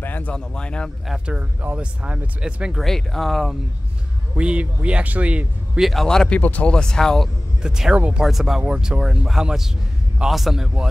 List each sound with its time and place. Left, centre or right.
0.0 s a sound: left
0.3 s speech: centre
1.0 s a man's voice: centre
1.3 s speech: centre
2.8 s a man's voice: centre
4.4 s speech: centre
5.8 s speech: centre
7.6 s speech: centre
7.9 s speech: centre
8.2 s a man's voice: centre